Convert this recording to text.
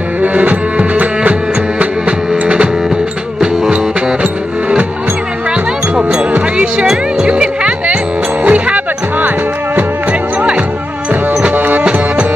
Like an umbrella? Okay. Are you sure? You can have it. We have a ton. Enjoy.